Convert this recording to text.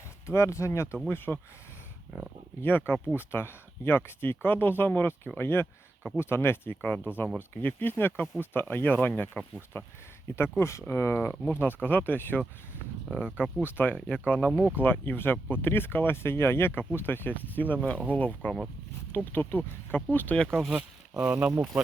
Твердження, тому що є капуста як стійка до заморозків, а є капуста не стійка до заморозків. Є пізня капуста, а є рання капуста. І також можна сказати, що капуста, яка намокла і вже потріскалася, є, а є капуста ще з цілими головками. Тобто ту капусту, яка вже намокла.